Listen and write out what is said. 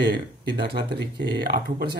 એ દાખલા તરીકે 8 ઉપર છે.